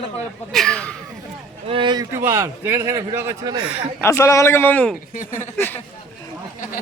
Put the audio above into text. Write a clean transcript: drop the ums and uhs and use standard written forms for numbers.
এই ইউটিউবার যেখানে সেখানে ভিডিও করছে না। আসসালামু আলাইকুম মামু।